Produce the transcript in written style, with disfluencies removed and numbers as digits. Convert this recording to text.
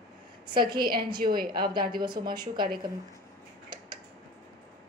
સખી એનજીઓએ આવનાર દિવસોમાં શું કાર્યક્રમ?